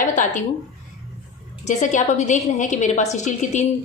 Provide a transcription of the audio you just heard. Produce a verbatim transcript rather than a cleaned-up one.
बताती हूँ। जैसा कि आप अभी देख रहे हैं कि मेरे पास स्टील की तीन।